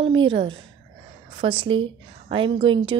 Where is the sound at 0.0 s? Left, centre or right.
Right.